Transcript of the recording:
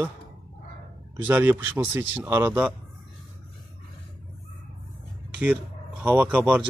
Güzel yapışması için arada kir, hava kabarcık.